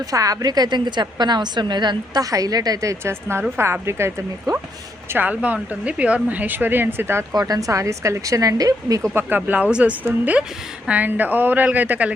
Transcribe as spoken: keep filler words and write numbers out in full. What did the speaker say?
Fabric అయితే ఇంకా చెప్పని అవసరం లేదు, అంత హైలైట్ అయితే ఇచ్చేస్తున్నారు. ఫ్యాబ్రిక్ అయితే మీకు చాలా బాగుంటుంది. Pure Maheshwari and Siddharth cotton saris collection అండి. మీకు పక్క బ్లౌజ్ వస్తుంది. అండ్ ఓవరాల్గా అయితే కలెక్షన్.